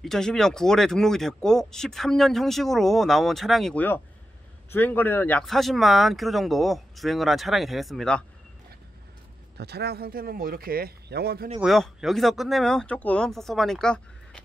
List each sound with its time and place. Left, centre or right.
0.0 s speech: centre
9.6 s speech: right
11.6 s speech: centre